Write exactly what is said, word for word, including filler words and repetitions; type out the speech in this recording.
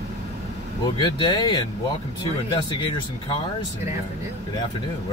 Well, good day and welcome to Morning. Investigators in Cars. Good And, uh, afternoon. good afternoon.